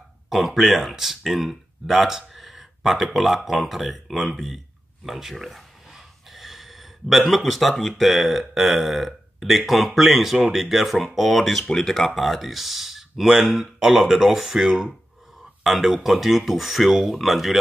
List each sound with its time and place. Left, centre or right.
0.3 s speech: centre
5.0 s a sound: centre
8.0 s speech: centre